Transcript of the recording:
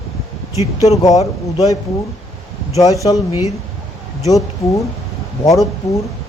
Chittorgarh, Udaipur, Jaisalmer, Jodhpur, Bharatpur.